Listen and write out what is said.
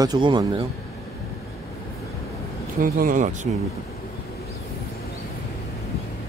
조금 왔네요. 선선한 아침입니다.